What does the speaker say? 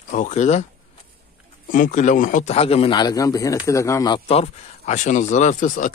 اهو كده. ممكن لو نحط حاجة من على جنب هنا كده يا جماعة مع الطرف عشان الزراير تسقط.